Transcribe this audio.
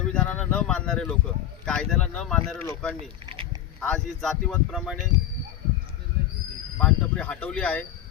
संविधानाला न मानणारे लोक, कायद्याला न मानणाऱ्या लोकांनी आज ही जातीवादप्रमाणे पानटपरी हटवली आहे.